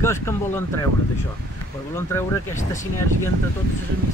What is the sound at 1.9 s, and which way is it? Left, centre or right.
Speech, centre.